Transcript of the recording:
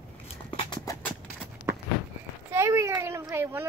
Today we are going to play one.